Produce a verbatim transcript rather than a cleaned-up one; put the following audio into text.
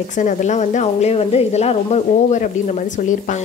அதெல்லாம் வந்து அவங்களே வந்து இதெல்லாம் ரொம்ப ஓவர் அப்படின்ற மாதிரி சொல்லியிருப்பாங்க.